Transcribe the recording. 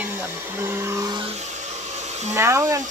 In the blues. Now we're going to